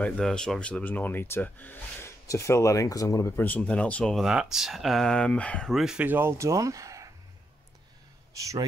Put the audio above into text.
Right there, so obviously there was no need to fill that in because I'm going to be putting something else over that. Roof is all done. Straight.